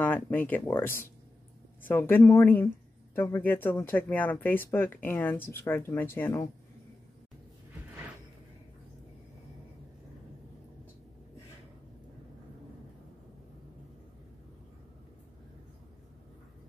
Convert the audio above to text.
Not make it worse. So good morning. Don't forget to check me out on Facebook and subscribe to my channel.